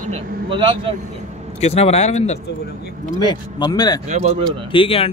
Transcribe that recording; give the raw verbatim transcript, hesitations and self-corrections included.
मजाक। किसने बनाया रविंदर? तो बोलेंगे मम्मी। मम्मी ने। बहुत बढ़िया बनाया। ठीक है।